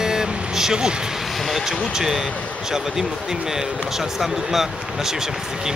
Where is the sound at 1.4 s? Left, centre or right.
Centre.